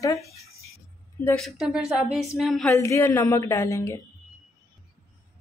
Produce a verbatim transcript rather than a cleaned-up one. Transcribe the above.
देख सकते हैं फ्रेंड्स, अभी इसमें हम हल्दी और नमक डालेंगे।